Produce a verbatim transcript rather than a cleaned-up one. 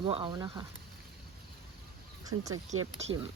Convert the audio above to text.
บ่เอานะคะ เพิ่นจะเก็บถิ่ม